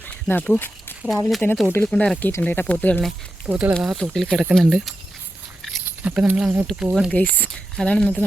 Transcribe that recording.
അപ്പോൾ രാവിലെ തന്നെ തോട്ടിൽ കൊണ്ട് ഇറക്കിയിട്ടുണ്ട് കേട്ടോ പോത്തുകളെ. പോത്തുകൾ ആ തോട്ടിൽ കിടക്കുന്നുണ്ട്. അപ്പോൾ നമ്മൾ അങ്ങോട്ട് പോവുകയാണ് ഗൈസ്. അതാണ് ഇന്നത്തെ.